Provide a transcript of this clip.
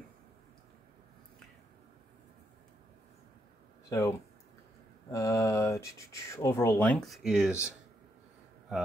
So overall length is